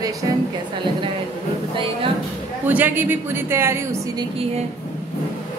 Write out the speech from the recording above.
कैसा लग रहा है जरूर बताइएगा। पूजा की भी पूरी तैयारी उसी ने की है।